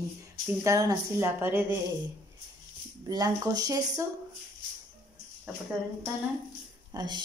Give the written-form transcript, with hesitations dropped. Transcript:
Pintaron así la pared de blanco yeso, la puerta de ventana.